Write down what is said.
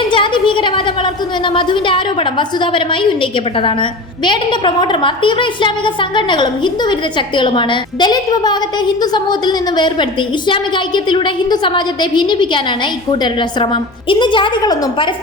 ജാതി ഭീകരവാദം വളർത്തുന്നു എന്ന മധുവിന്റെ ആരോപണം വസ്തുതാപരമായി ഉന്നയിക്കപ്പെട്ടതാണ്. വേടന്റെ പ്രൊമോട്ടർമാർ തീവ്ര ഇസ്ലാമിക സംഘടനകളും ഹിന്ദു വിരുദ്ധ ശക്തികളുമാണ്. ദലിത് വിഭാഗത്തെ ഹിന്ദു സമൂഹത്തിൽ നിന്നും വേർപെടുത്തി ഇസ്ലാമിക ഐക്യത്തിലൂടെ ഹിന്ദു സമാജത്തെ ഭിന്നിപ്പിക്കാനാണ് ഇക്കൂട്ടരുടെ ശ്രമം. ഇന്ന് ജാതികളൊന്നും പരസ്പരം